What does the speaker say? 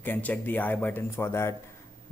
You can check the I button for that.